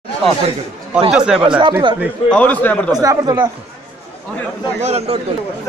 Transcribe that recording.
ഒറ്റ സ്നാപ്പ് അല്ലേ? ആ ഒരു സ്നാപ്പ് എടുത്തോട്ടെ.